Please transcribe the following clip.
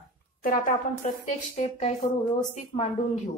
तर आता आपण प्रत्येक स्टेप काय करू, व्यवस्थित मांडून घेऊ.